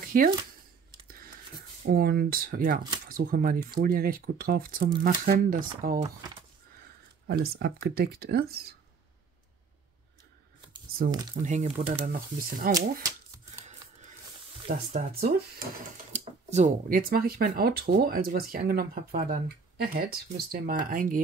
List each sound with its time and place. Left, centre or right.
0.1 s speech: right
1.0 s a sound: right
1.9 s speech: right
7.2 s speech: right
11.4 s speech: right
12.4 s speech: right
14.7 s speech: right